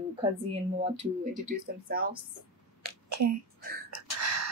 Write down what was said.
Kazi and Moa to introduce themselves. Okay.